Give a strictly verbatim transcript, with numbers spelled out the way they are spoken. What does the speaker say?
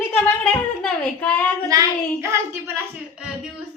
मी का बांगड्या घालत नाही बाई? काय अगं नाही तुम्ही? घालती पण अशी अं, दिवस.